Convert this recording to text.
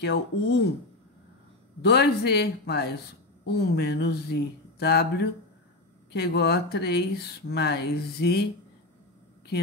Que é o 1. 2Z mais 1 menos I, W, que é igual a 3 mais I,